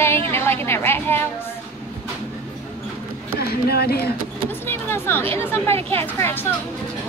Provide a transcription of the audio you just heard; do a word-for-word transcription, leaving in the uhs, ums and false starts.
And they're like in that rat house. I have no idea. What's the name of that song? Isn't it something about a cat scratch something?